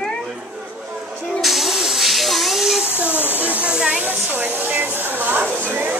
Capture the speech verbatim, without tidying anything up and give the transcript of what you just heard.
Dinosaurs. There's no dinosaurs, but there's a lobster.